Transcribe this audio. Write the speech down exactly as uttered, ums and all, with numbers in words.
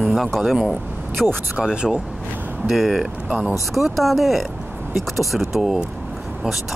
なんかでも今日ふつかでしょ。で、あのスクーターで行くとすると明日。